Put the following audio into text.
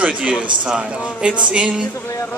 Years' time. It's in.